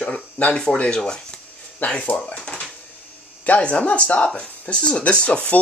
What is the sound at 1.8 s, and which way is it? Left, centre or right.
Speech, left.